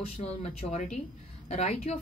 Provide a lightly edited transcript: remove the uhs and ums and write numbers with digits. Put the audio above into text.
Emotional maturity. Write your